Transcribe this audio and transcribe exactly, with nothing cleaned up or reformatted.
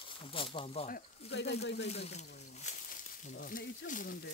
안 봐, 안 봐, 안 봐. 이거 이거 이거 이거 이거 이거. 안 봐. 내 이거 처음 보는데.